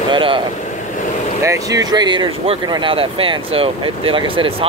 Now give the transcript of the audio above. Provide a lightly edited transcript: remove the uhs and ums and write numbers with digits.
But that huge radiator is working right now, that fan. So, like I said, it's hot.